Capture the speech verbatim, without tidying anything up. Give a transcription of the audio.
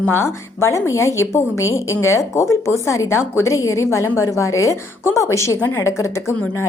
வளமையா எப்பவுமே எங்க கோவில் பூசாரி தான் குதிரை ஏறி வலம் வருவாரு கும்பாபிஷேகம் நடக்கிறதுக்கு முன்னாடி.